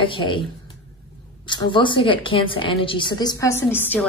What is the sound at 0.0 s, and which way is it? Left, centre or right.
A woman's voice, centre.